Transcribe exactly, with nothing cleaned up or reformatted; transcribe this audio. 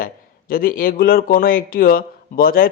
যদি এগুলোর কোনো একটিও বজায়।